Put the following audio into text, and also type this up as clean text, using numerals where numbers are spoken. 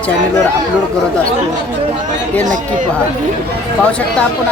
चॅनलवर अपलोड करत असतो, ते नक्की पहा. पाहू शकता आपण.